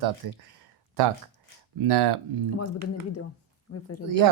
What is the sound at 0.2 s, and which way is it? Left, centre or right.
Speech, right.